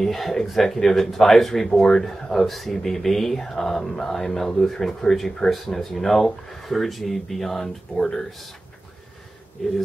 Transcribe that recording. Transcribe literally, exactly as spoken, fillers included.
Executive Advisory Board of C B B. Um, I'm a Lutheran clergy person, as you know. Clergy Beyond Borders. It is